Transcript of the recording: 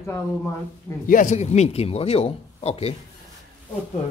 Már mind. Ja, ez mind kint volt, jó, oké. Ott.